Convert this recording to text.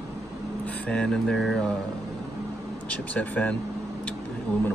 Fan in there, chipset fan, aluminum.